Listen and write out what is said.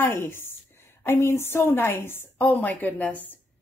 Nice. I mean, so nice. Oh my goodness.